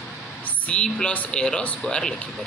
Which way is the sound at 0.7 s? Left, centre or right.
Centre.